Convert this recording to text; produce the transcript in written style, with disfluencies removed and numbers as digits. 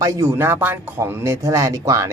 ไปอยู่หน้าบ้านของเนเธอร์แลนด์ดีกว่า